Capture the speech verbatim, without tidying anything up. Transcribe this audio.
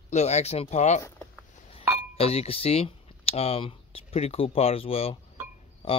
Little accent part, as you can see. Um, it's a pretty cool part as well.